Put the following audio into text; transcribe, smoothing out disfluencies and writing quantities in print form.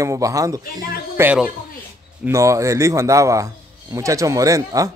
Bajando. Pero no, el hijo andaba, un muchacho moreno. ¿Ah?